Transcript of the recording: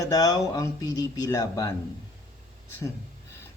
Daw ang PDP Laban.